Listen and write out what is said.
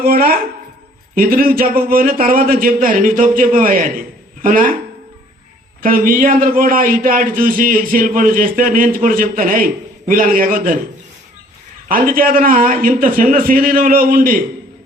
కూడా ఎదురు చెప్పకపోయినా తర్వాత చెప్తారు, నువ్వు తప్పు చెప్పావయ్యా అని. అవునా? కానీ మీ అందరు కూడా ఇటు అటు చూసి ఎగిసి వెళ్ళిపోవడం చేస్తే నేను కూడా చెప్తాను, ఏయ్ వీళ్ళకి ఎగొద్దని. అందుచేతన ఇంత చిన్న శరీరంలో ఉండి